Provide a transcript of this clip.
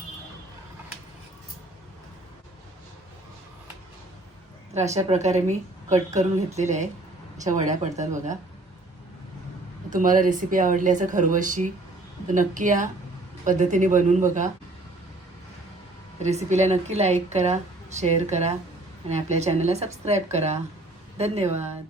तर अशा प्रकारे मी कट करून घेतलेले आहे. अशा वड्या पडतात बघा. तुम्हाला रेसिपी आवडली असेल खरवसची तर नक्की या पद्धतीने बनवून बघा. रेसिपीला नक्की लाईक करा, शेअर करा आणि आपल्या चॅनलला सबस्क्राईब करा. धन्यवाद.